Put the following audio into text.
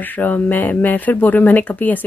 और मैं फिर बोल रही हूँ, मैंने कभी ऐसे।